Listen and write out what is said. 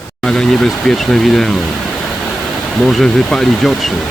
Uwaga, niebezpieczne wideo. Może wypalić oczy.